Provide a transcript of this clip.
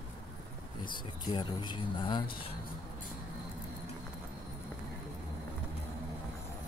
Esse aqui era o ginásio.